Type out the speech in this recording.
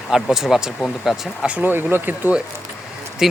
8 বছর বাচ্চার পর্যন্ত পাচ্ছেন। আসলে এগুলো কিন্তু 3।